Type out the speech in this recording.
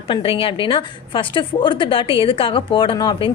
பண்ணுறீங்க அப்படின்னா first fourth dot எதுக்காக போடணும் அப்படின்னு.